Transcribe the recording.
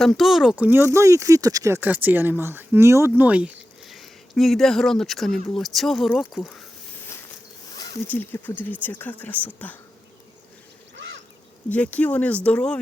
Там того року ні одної квіточки акація не мала. Ні одної. Нігде гроночка не було. Цього року, ви тільки подивіться, яка красота. Які вони здорові.